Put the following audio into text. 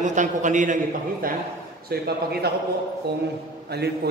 Nakalimutan ko kaninang ipakita. So ipapakita ko po kung alin po.